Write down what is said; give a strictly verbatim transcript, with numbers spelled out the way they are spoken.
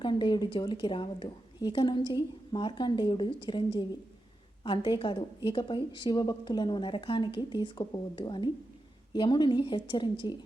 మార్కండేయుడి జోలికి రావద్దు. ఇక నుంచి మార్కండేయుడు చిరంజీవి. అంతేకాదు, ఇకపై శివభక్తులను నరకానికి తీసుకుపోవద్దు అని యముడిని హెచ్చరించి.